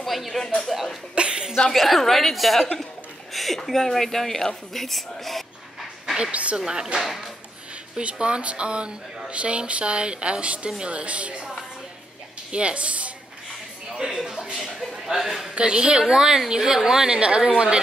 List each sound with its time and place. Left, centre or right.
0.0 s a sound: centre
0.7 s a woman's voice: centre
1.1 s a woman's voice: right
1.7 s a woman's voice: centre
6.3 s speech: right
6.6 s a woman's voice: centre
7.0 s a woman's voice: centre
8.0 s a woman's voice: right
12.4 s speech: right
13.9 s a sound: centre
15.0 s a man's voice: centre
15.5 s a woman's voice: right